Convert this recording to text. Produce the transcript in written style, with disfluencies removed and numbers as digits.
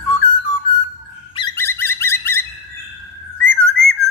(no speech)